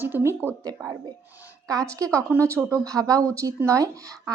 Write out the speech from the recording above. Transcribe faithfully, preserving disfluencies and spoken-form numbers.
তুমি করতে পারবে। কাজকে কখনো ছোটো ভাবা উচিত নয়।